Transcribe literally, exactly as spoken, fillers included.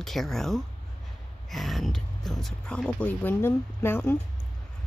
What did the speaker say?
Caro, and those are probably Windham Mountain.